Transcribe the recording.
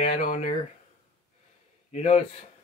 That on there. You notice